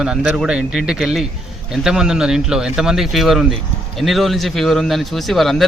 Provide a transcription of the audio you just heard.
అందరూ కూడా ఇంటింటికి వెళ్ళి ఎంతమంది ఉన్నారు ఇంట్లో, ఎంతమందికి ఫీవర్ ఉంది, ఎన్ని రోజుల నుంచి ఫీవర్ ఉందని చూసి వాళ్ళందరూ.